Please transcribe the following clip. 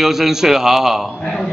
优生睡得好好。